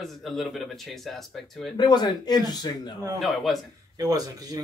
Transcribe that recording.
Was a little bit of a chase aspect to it. But it wasn't interesting, though. No, it wasn't. It wasn't, because you didn't.